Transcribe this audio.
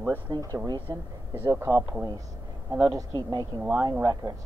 Listening to reason is they'll call police, and they'll just keep making lying records.